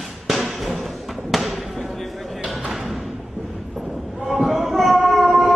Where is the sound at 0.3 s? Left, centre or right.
Centre.